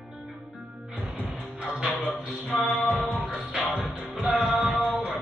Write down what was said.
I rolled up the smoke, I started to blow.